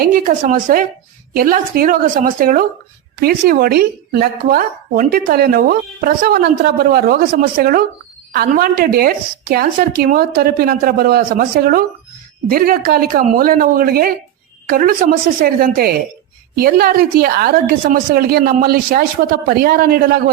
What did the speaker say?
ಲೈಂಗಿಕ ಸಮಸ್ಯೆ, ಎಲ್ಲ ಸ್ತ್ರೀರೋಗ ಸಮಸ್ಯೆಗಳು, ಪಿಸಿಒಡಿ, ಲಕ್ವ, ಒಂಟಿ ತಲೆನೋವು, ಪ್ರಸವ ನಂತರ ಬರುವ ರೋಗ ಸಮಸ್ಯೆಗಳು, unwanted hairs, cancer chemotherapy ನಂತರ ಬರುವ ಸಮಸ್ಯೆಗಳು, ದೀರ್ಘಕಾಲಿಕ ಮೂಲೆ ನೋವುಗಳಿಗೆ, ಕರುಳು ಸಮಸ್ಯೆ ಸೇರಿದಂತೆ ಎಲ್ಲ ರೀತಿಯ ಆರೋಗ್ಯ ಸಮಸ್ಯೆಗಳಿಗೆ ನಮ್ಮಲ್ಲಿ ಶಾಶ್ವತ ಪರಿಹಾರ ನೀಡಲಾಗುವುದು.